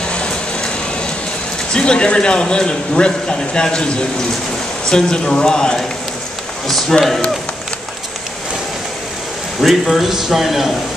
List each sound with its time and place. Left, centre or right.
0.1 s vehicle: centre
1.7 s a man's voice: centre
9.6 s a man's voice: centre